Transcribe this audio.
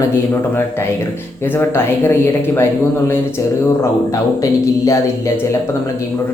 ഗെയിമിലോട്ട് നമ്മളെ tiger guys. അപ്പോൾ tiger ഈയിടയ്ക്ക് വരുമോ എന്നുള്ളതിന് ചെറിയൊരു ഡൗട്ട് എനിക്കില്ലാതില്ല. ചിലപ്പോൾ നമ്മളെ ഗെയിമിലോട്ട്.